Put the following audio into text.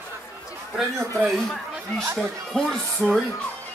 Premiul 3, niște cursuri.